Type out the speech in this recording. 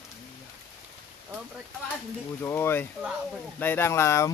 Ui dồi ôi. Đây đang là.